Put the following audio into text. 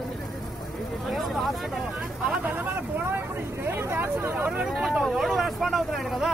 అలా ఎవరు రెస్పాండ్ అవుతున్నాడు కదా.